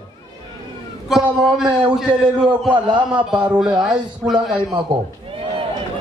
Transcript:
Nkwama wa mehe wu celeriwe kwalaha Mabarule High School a nga yima kona.